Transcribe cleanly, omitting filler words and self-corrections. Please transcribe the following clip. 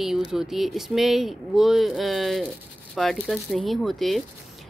Use होती है। इसमें वो पार्टिकल्स नहीं होते।